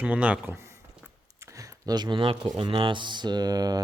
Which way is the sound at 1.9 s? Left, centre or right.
Right.